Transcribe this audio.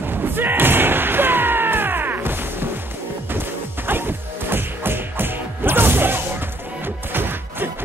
Take that!